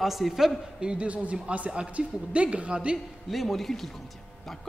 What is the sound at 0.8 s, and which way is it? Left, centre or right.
A man's voice, right.